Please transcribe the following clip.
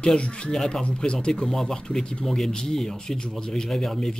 Cas, je finirai par vous présenter comment avoir tout l'équipement Genji et ensuite je vous redirigerai vers mes